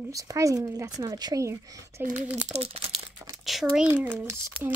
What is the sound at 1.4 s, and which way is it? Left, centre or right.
Speech, right.